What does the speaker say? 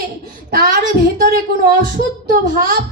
তার ভেতরে কোনো অশুদ্ধ ভাব।